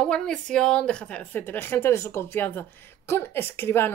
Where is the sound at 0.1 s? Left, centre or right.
Centre.